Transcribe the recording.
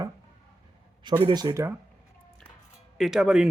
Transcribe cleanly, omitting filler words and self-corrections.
সবই দেশে। এটা আবার।